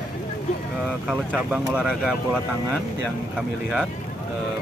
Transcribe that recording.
Kalau cabang olahraga bola tangan yang kami lihat,